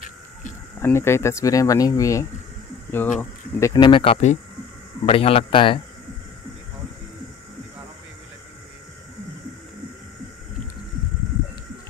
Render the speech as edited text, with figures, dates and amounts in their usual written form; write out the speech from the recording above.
अन्य कई तस्वीरें बनी हुई है जो देखने में काफ़ी बढ़िया लगता है।